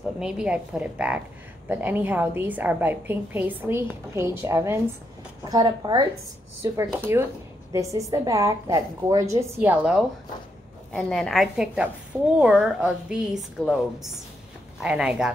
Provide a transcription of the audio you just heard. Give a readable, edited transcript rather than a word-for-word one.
But maybe I put it back. But anyhow, these are by Pink Paislee, Paige Evans. Cut aparts, super cute. This is the back, that gorgeous yellow. And then I picked up 4 of these globes. And I got